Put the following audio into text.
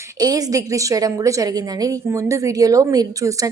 Age decrease చేయడం కూడా జరిగిందండి. మీకు ముందు వీడియోలో మీరు చూసిన.